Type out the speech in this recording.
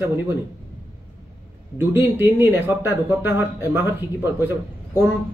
বনিব নি? দুদিন, 3 দিন, এসপ্তাহ, 2 সপ্তাহত, এমাহত শিকি পইচা কম।